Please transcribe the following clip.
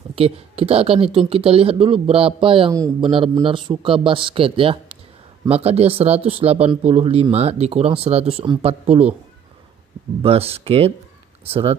Oke, kita akan hitung, kita lihat dulu berapa yang benar-benar suka basket ya. Maka dia 185 dikurang 140. Basket 100.